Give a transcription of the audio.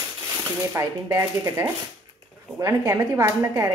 අපි මේ piping bag එකට ඔයගොල්ලන්ට කැමති වර්ණක.